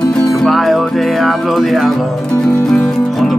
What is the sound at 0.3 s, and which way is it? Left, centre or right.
Music, centre.